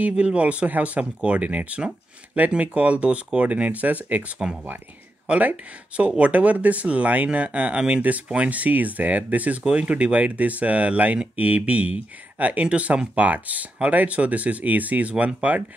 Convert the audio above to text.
will also have some coordinates, no? Let me call those coordinates as x comma y. All right, so whatever this line, this point C is there, this is going to divide this line AB into some parts. All right, so this is AC is one part.